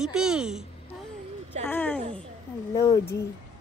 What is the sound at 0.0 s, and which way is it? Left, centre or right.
Speech, centre.